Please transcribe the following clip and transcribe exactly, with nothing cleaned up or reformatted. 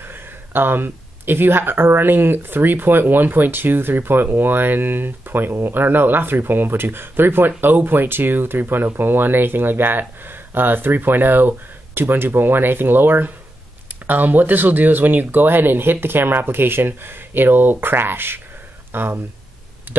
Um, if you ha are running three point one point two, three point one point one, or no, not three point one point two, three point oh point two, three point oh point one, anything like that, uh, three point oh, two point two point one, anything lower, um, what this will do is when you go ahead and hit the camera application, it'll crash. Um,